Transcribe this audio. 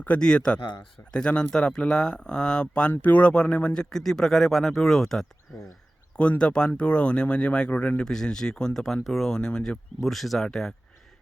कधी येतात. हां सर. त्याच्यानंतर आपल्याला पान पिवळं पडणे म्हणजे किती प्रकारे पानं पिवळे होतात. कोणतं पान पिवळं होणे म्हणजे मायक्रोन्यूट्रिएंट डिफिशियन्सी, कोणतं पान पिवळं होणे म्हणजे बुरशीचा अटॅक.